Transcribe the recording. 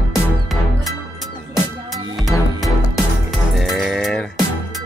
Lagi geser.